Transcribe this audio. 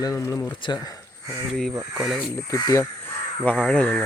നമ്മൾ മുറിച്ച, അതായത് ഈ കൊല കിട്ടിയ വാഴ ഞാൻ.